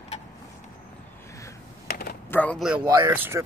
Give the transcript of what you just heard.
Probably a wire strip.